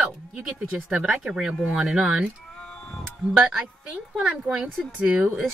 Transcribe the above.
So you get the gist of it. I can ramble on and on. But I think what I'm going to do is